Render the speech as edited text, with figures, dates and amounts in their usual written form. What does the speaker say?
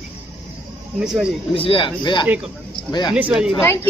निस्वा जी। भैया। एक भैया। निस्वा जी। Thank.